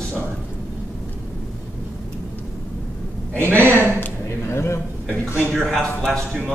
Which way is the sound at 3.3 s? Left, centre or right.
Right.